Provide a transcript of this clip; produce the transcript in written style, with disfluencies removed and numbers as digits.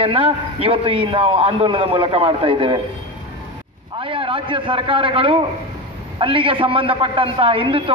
ಇವತ್ತು ಈ ನಾವು ಆಂದೋಲನದ ಮೂಲಕ ಮಾಡ್ತಾ ಇದ್ದೇವೆ. ಆಯಾ ರಾಜ್ಯ ಸರ್ಕಾರಗಳು ಅಲ್ಲಿಗೆ ಸಂಬಂಧಪಟ್ಟಂತಹ ಹಿಂದುತ್ವ.